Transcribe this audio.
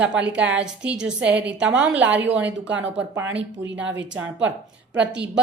પાલિકાએ આજથી જ શહેરની તમામ લારીઓ અને દુકાનો પર પાણીપુરીના વેચાણ પર પ્રતિબંધ.